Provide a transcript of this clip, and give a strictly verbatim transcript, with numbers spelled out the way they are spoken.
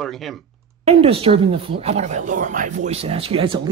Him. I'm disturbing the floor. How about if I lower my voice and ask you guys to